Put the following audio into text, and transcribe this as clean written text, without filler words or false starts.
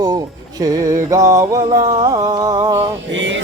शेगावला.